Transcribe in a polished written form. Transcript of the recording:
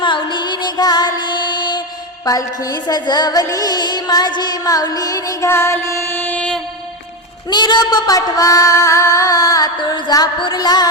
माऊली निघाली, पालखी सजवली माझी माऊली निघाली. निरोप पाठवा तुळजापूरला.